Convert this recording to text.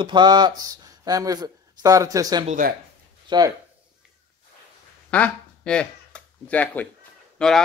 The parts, and we've started to assemble that. So, huh? Yeah, exactly. Not